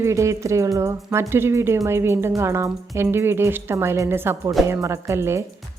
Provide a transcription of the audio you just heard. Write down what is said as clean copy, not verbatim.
Video ഇത്രയേ ഉള്ളൂ. മറ്റൊരു വീഡിയോയുമായി വീണ്ടും കാണാം. എന്റെ വീഡിയോ ഇഷ്ടമായാലും എന്നെ സപ്പോർട്ട് ചെയ്യാൻ മറക്കല്ലേ.